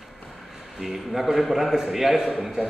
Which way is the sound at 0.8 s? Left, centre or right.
Centre.